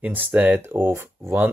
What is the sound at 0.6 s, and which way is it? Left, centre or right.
Speech, right.